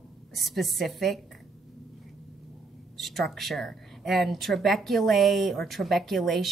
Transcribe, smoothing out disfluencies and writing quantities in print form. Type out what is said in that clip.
Specific structure. And trabeculae or trabeculation.